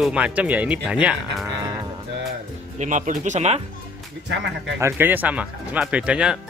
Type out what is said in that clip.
Macam ya, ini banyak. 50.000 sama? Sama harganya. Harganya sama, cuma bedanya.